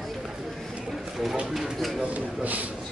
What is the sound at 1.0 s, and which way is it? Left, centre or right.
Bird, centre.